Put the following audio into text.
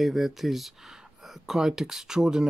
That is quite extraordinary.